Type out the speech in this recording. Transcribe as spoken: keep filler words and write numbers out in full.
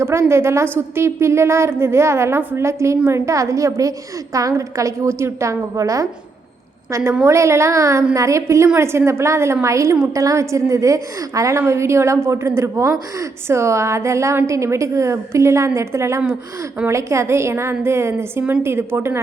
அப்புறம் இந்த இதெல்லாம் சுற்றி பில்லுலாம் இருந்தது, அதெல்லாம் ஃபுல்லாக க்ளீன் பண்ணிட்டு அதுலேயும் அப்படியே காங்கிரீட் கலக்கி ஊற்றி விட்டாங்க போல். அந்த மூலையிலலாம் நிறைய பில்லு முளைச்சிருந்தப்பெல்லாம் அதில் மயில் முட்டைலாம் வச்சுருந்தது. அதெல்லாம் நம்ம வீடியோலாம் போட்டிருந்துருப்போம். ஸோ அதெல்லாம் வந்துட்டு இனிமேட்டுக்கு பில்லுலாம் அந்த இடத்துலலாம் மு முளைக்காது. ஏன்னா வந்து இந்த சிமெண்ட் இது போட்டு.